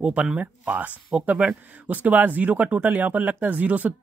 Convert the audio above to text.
Open में पास। Okay friend, उसके बाद जीरो का टोटल यहाँ पर लगता है 0 से।